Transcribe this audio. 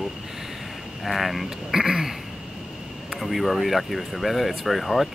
And we were really lucky with the weather. It's very hot,